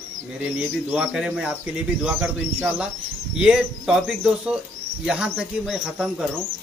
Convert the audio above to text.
मेरे लिए भी दुआ करें, मैं आपके लिए भी दुआ करता हूँ इंशाअल्लाह। ये टॉपिक दोस्तों यहाँ तक ही मैं ख़त्म कर रहा हूँ।